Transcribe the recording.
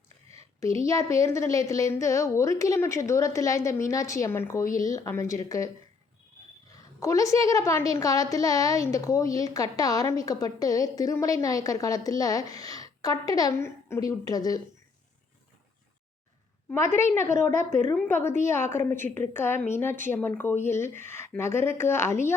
பெரியார் பேருந்து நிலையத்திலேருந்து 1 கிலோமீட்டர் தூரத்தில் இந்த மீனாட்சி அம்மன் கோயில் அமைஞ்சிருக்கு. குலசேகர பாண்டியன் காலத்தில் இந்த கோயில் கட்ட ஆரம்பிக்கப்பட்டு திருமலை நாயக்கர் காலத்தில் கட்டடம் முடிவுற்றது. மதுரை நகரோட பெரும் பகுதியை ஆக்கிரமிச்சிட்டு இருக்க மீனாட்சி அம்மன் கோயில் நகருக்கு அழியா.